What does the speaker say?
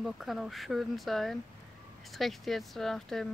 Hamburg kann auch schön sein. Erst recht jetzt nach dem.